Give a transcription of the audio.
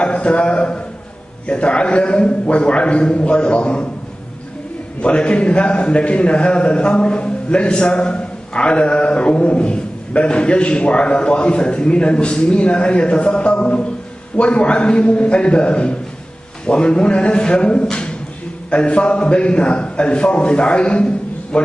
حتى يتعلموا ويعلموا غيرهم، ولكن هذا الأمر ليس على عمومه، بل يجب على طائفة من المسلمين أن يتفقهوا ويعلموا الباقي. ومن هنا نفهم الفرق بين الفرض العين.